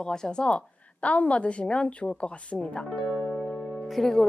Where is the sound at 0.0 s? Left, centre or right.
Centre.